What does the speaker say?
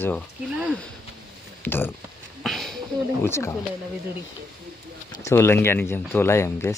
જો ઉચકા ચોલંગિયાની જેમ તોલાય એમ કે.